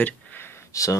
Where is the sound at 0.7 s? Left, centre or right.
Left.